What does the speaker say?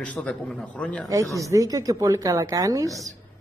Τα επόμενα χρόνια. Έχεις δίκιο και πολύ καλά κάνεις.